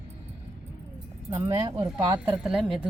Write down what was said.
நம்ம ஒரு பாத்திரத்தில்.